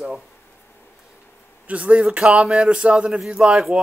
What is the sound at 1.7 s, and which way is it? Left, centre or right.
A man's voice, right.